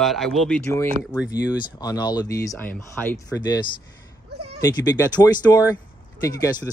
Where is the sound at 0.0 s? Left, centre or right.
Centre.